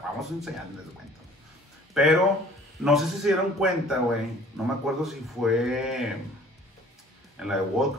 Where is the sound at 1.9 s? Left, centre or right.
Centre.